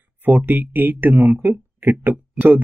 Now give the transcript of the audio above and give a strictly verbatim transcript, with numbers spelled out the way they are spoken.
forty eight എന്ന് നമുക്ക് കിട്ടും. സോ.